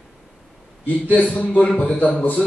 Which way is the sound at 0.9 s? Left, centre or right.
Left.